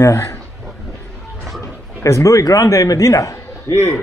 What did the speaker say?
Yeah. Es muy grande Medina. Sí.